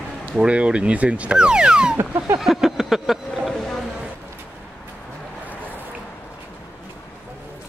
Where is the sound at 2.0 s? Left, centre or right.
Right.